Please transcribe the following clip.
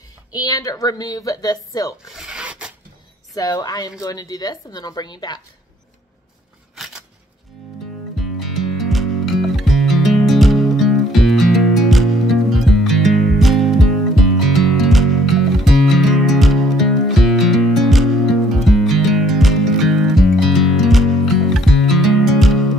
and remove the silk. So I am going to do this and then I'll bring you back.